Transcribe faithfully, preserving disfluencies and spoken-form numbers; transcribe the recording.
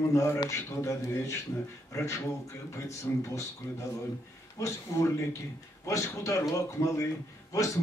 Нарач тут адвечна, рачулка, быццам боскую далонь. Вось урлікі, вось хутарок малы, вось.